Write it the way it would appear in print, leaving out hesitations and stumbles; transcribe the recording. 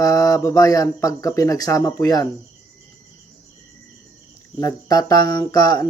Kababayan, pagka pinagsama po yan, nagtatangan ka.